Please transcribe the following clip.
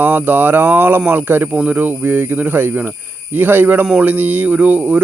ധാരാളം ആൾക്കാർ പോകുന്നൊരു ഉപയോഗിക്കുന്നൊരു ഹൈവേ ആണ്. ഈ ഹൈവേയുടെ മുകളിൽ നിന്ന് ഈ ഒരു